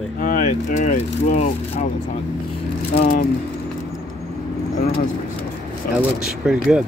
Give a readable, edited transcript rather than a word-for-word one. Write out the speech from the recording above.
All right. Well, ow, that's hot. I don't know how to spray stuff. That looks pretty good.